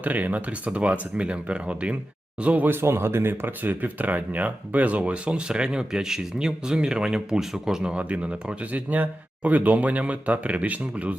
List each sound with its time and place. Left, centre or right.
0.0 s speech: right
2.6 s speech: right; by 7.9 s centre
7.9 s speech: right